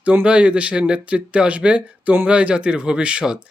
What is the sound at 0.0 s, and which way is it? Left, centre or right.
Speech, right.